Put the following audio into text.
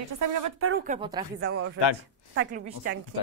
Czasami nawet perukę potrafi założyć. Tak. Tak lubi ścianki.